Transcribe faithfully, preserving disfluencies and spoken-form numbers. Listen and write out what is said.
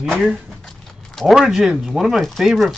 Here. Origins, one of my favorite.